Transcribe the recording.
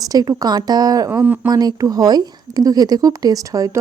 একটু কাঁটা মানে একটু হয়, কিন্তু খেতে খুব টেস্ট হয়। তো।